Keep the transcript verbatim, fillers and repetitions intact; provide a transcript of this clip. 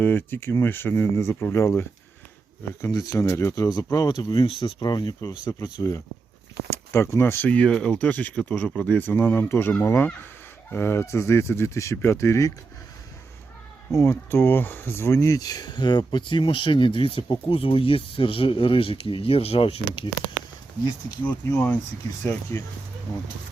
Тільки ми ще не, не заправляли е, кондиціонер. Його треба заправити, бо він все справні, все працює. Так, у нас ще є ЛТшечка, теж продається, вона нам теж мала. Е, Це, здається, дві тисячі п'ятий рік. От, то дзвоніть. Е, По цій машині, дивіться, по кузову є ржи- рижики, є ржавчинки, є такі от нюансики всякі. От.